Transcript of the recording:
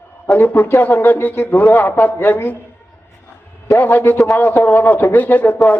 आणि पुढच्या संघटनेची धुरं हातात घ्यावी, त्यासाठी तुम्हाला सर्वांना शुभेच्छा देतो.